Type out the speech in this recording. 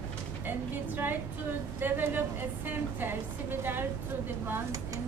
And we try to develop a center similar to the ones in